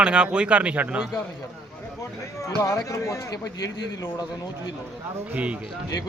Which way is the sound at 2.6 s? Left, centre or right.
Left.